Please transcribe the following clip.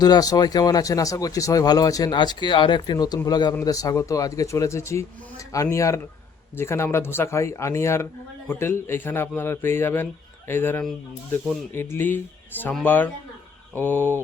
বন্ধুরা, সবাই কেমন আছেন? আশা করছি সবাই ভালো আছেন। আজকে আরও একটি নতুন ভ্লগে আপনাদের স্বাগত। আজকে চলে এসেছি আনিয়ার, যেখানে আমরা ধোসা খাই, আনিয়ার হোটেল। এইখানে আপনারা পেয়ে যাবেন এই ধরেন দেখুন ইডলি, সাম্বার ও।